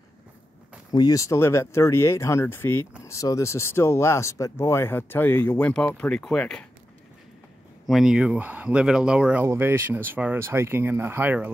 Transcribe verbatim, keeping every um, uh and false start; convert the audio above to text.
We used to live at thirty-eight hundred feet, so this is still less, but boy, I tell you, you wimp out pretty quick when you live at a lower elevation as far as hiking in the higher elevation.